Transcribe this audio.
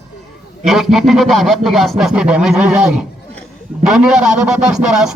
এই কিডনি যদি আঘাত লেগে আস্তে আস্তে ড্যামেজ হয়ে যায়, দুনিয়ার আলো বাতাস তো।